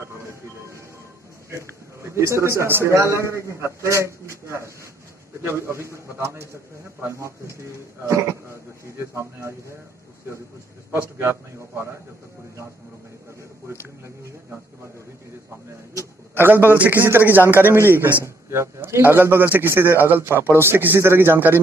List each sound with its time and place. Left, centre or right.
0.2 s train: right
1.5 s a man's voice: right
10.9 s a man's voice: right
16.3 s a man's voice: right